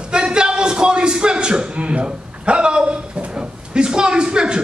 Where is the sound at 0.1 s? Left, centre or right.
Right.